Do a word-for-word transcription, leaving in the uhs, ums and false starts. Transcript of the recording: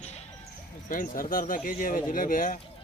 Friends, ಅರ್ಧ ಅರ್ಧ K G ಅವೆ ಜಿಲೇಬಿ.